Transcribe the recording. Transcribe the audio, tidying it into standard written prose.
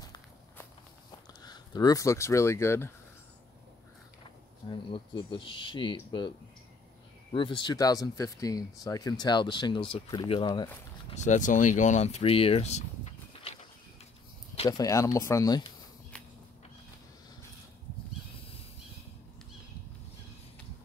The roof looks really good. I haven't looked at the sheet, but roof is 2015, so I can tell the shingles look pretty good on it. So that's only going on 3 years. Definitely animal friendly.